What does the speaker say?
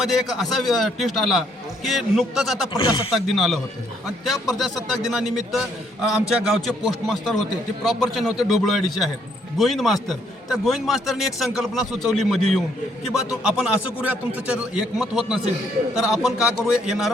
मध्ये एक असा ट्विस्ट आला की नुकतंच आता प्रजासत्ताक दिन आलं होतं आणि त्या प्रजासत्ताक दिनानिमित्त आमच्या गावचे पोस्टमास्तर होते, ते प्रॉपरचे नव्हते, ढोबळवाडीचे आहेत, गोविंद मास्तर. त्या गोविंद मास्तरनी एक संकल्पना सुचवली मध्ये येऊन की बा तो आपण असं करूया, तुमचं जर एकमत होत नसेल तर आपण का करूया, येणारं.